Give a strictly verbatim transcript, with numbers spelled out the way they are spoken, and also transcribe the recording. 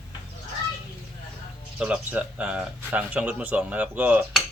สำหรับอ่าทางช่องรถมือสองนะครับก็